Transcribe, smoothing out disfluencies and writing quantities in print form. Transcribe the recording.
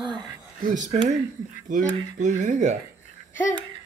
Blue spoon, blue vinegar.